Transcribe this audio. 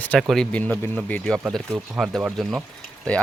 চেষ্টা করি ভিন্ন ভিন্ন ভিডিও আপনাদেরকে উপহার দেওয়ার জন্য। তাই।